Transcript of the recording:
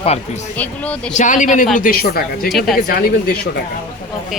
Per piece. এগুলো যা নিবেন এগুলো 150 টাকা, যেখান থেকে যা নিবেন 150 টাকা। ওকে।